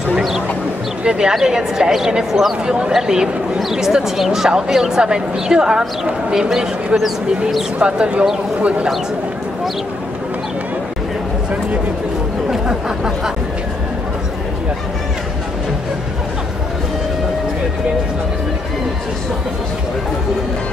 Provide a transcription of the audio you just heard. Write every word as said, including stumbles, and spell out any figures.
Wir werden jetzt gleich eine Vorführung erleben. Bis dorthin schauen wir uns aber ein Video an, nämlich über das Milizbataillon Burgenland.